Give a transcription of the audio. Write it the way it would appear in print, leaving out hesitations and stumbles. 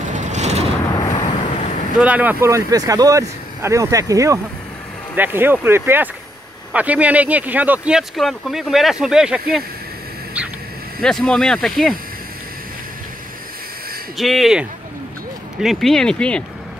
Do lado uma colônia de pescadores. Ali um Tech Rio. Deck Rio, Clube de Pesca. Aqui minha neguinha que já andou 500 km comigo, merece um beijo aqui. Nesse momento aqui. De limpinha, limpinha.